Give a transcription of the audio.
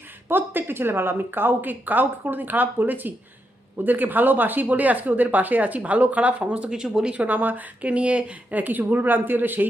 প্রত্যেকটি ছেলে ভালো। আমি কাউকে কাউকে কোনোদিন খারাপ বলেছি? ওদেরকে ভালোবাসি বলে আজকে ওদের পাশে আছি। ভালো খারাপ সমস্ত কিছু বলি। সোনামাকে নিয়ে কিছু ভুলভ্রান্তি হলে সেই।